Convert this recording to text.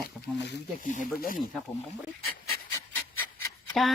ผมมาจะกินให้เบิ่งแล้วนี่ครับผมบ่ได้